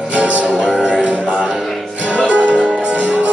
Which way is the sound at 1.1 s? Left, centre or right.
Right.